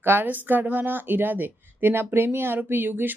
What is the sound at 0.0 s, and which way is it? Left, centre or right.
Speech, right.